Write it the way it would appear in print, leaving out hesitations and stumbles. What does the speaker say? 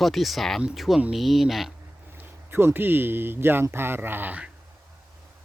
ข้อที่ 3 ช่วงนี้นะ ช่วงที่ยางพารา